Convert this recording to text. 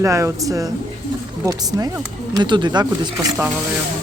Це Боб Снейл. Не туди, да, кудись поставили його.